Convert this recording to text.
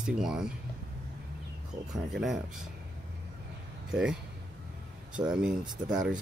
61 cold cranking amps. Okay, so that means the battery's